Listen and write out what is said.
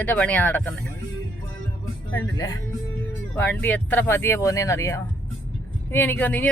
പണിയാണ് നടക്കുന്നത്. കണ്ടില്ലേ വണ്ടി എത്ര പതിയെ പോകുന്നതെന്നറിയാമോ? ഇനി എനിക്ക് തോന്നുന്നു ഇനി.